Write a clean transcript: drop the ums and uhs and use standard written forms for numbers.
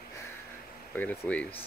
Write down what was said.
Look at its leaves.